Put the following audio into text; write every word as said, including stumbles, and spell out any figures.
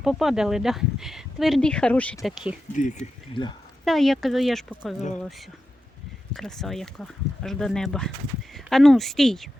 Попадали, да? Тверді, хороші такі. Дикі, гля. Да, я, казала, я ж показувала все. Краса яка, аж до неба. А ну, стій.